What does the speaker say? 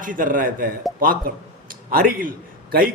தர்றத பார்க்கணும். அருகில் கை.